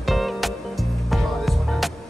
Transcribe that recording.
Try this one now.